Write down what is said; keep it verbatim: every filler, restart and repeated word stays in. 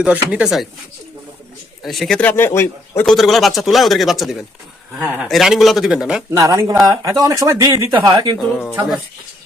দর্শক নিতে চাই, সেক্ষেত্রে আপনি ওই ওই কবুতরগুলোর বাচ্চা তোলা ওদেরকে বাচ্চা দিবেন? হ্যাঁ হ্যাঁ। এই রানিং গুলো তো দিবেন না? না। না, রানিং গুলা হয়তো অনেক সময় দিয়ে দিতে হয়, কিন্তু সাত মাস।